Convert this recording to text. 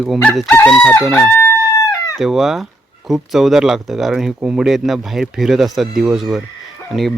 कोंबडीचं चिकन खातो ना तेव्हा खूप चवदार लागतं, कारण ही कोंबडी आहेत ना बाहेर फिरत असतात दिवसभर आणि.